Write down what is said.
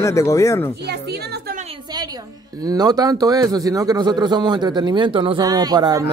De gobierno. Y así no nos toman en serio. No tanto eso, sino que nosotros somos entretenimiento, no somos para